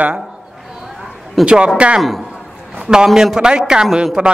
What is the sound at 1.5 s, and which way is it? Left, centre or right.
A man's voice, right.